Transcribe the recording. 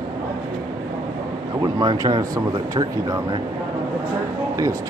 I wouldn't mind trying some of that turkey down there. The turkey? I think it's